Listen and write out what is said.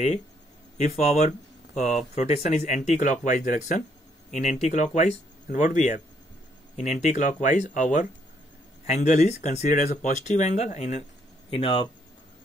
If our rotation is anti-clockwise direction, in anti-clockwise, and what we have? In anti-clockwise, our angle is considered as a positive angle. In a